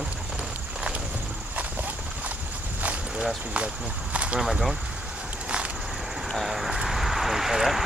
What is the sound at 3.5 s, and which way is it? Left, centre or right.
Speech, right.